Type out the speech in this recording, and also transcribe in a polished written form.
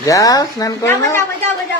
যাও, স্নান করে নাও। যাবো যাবো যাবো।